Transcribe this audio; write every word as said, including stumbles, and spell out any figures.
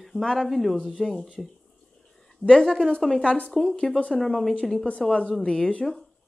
Maravilhoso, gente. Deixa aqui nos comentários com o que você normalmente limpa seu azulejo.